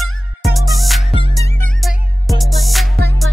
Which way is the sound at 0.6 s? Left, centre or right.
Centre.